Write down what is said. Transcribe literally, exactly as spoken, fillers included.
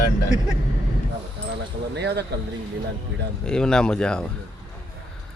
વધારાના કલર નહીં આવતા, કલરિંગ લીલા ને પીળા ને. એવું ના મજા આવે.